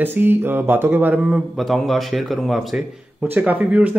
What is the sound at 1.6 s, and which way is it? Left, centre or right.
Speech, centre.